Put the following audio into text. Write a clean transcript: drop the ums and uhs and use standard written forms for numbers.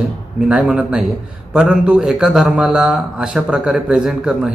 मी नाही म्हणत नाहीये, परंतु एका धर्माला अशा प्रकारे प्रेझेंट करणं.